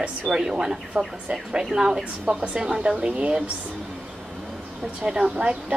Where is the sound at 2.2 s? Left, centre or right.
Right.